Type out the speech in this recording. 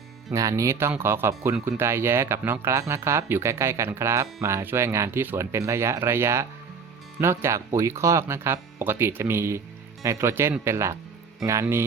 งานนี้ต้องขอขอบคุณคุณตาแย้กับน้องกลักนะครับ อยู่ใกล้ๆกันครับ มาช่วยงานที่สวนเป็นระยะระยะ นอกจากปุ๋ยคอกนะครับ ปกติจะมีไนโตรเจนเป็นหลัก งานนี้